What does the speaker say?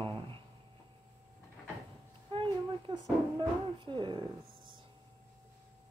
Why are you looking so nervous?